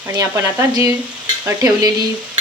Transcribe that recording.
आणि आपण आता जी ठेवलेली